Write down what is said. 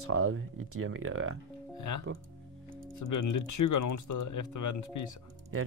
I diameter være. Ja. Så bliver den lidt tykkere nogle steder, efter hvad den spiser. Ja.